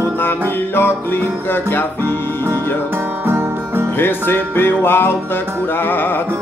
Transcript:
Na melhor clínica que havia. Recebeu alta curado.